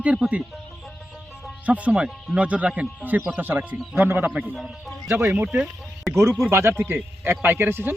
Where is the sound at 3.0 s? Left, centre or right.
Right.